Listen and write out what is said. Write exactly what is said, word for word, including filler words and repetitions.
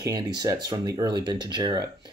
Candy sets from the early vintage era.